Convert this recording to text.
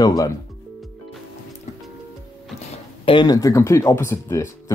Kill them. In the complete opposite to this, the